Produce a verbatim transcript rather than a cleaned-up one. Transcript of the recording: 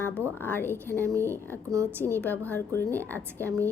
আর এখানে আমি কোনো চিনি ব্যবহার করিনি। আজকে আমি।